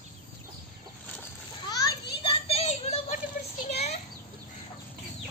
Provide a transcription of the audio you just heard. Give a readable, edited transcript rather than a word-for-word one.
கீதாத்தே இவ்வளவு போட்டு முடிச்சிட்டீங்க.